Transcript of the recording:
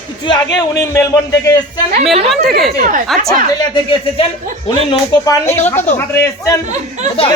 কিছু আগে উনি মেলবোর্ন থেকে এসেছেন। মেলবোর্ন থেকে? আচ্ছা। অস্ট্রেলিয়া থেকে এসেছেন। উনি নৌকো পাননি, সাঁতরে সাঁতরে এসেছেন।